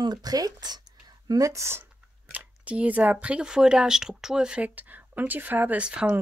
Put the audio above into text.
Geprägt mit dieser Prägefolder Struktureffekt und die Farbe ist Faun.